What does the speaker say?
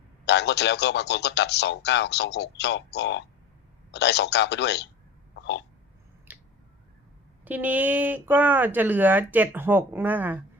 จากงวดที่แล้วก็บางคนก็ตัด29 26ชอบก็ได้29ไปด้วยครับผม ทีนี้ก็จะเหลือ76นะคะ